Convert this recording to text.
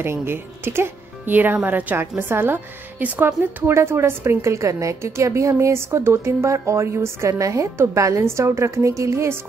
करेंगे, ठीक है। ये रहा हमारा चाट मसाला। इसको आपने थोड़ा थोड़ा स्प्रिंकल करना है क्योंकि अभी हमें इसको 2-3 बार और यूज़ करना है, तो बैलेंस्ड आउट रखने के लिए इसको।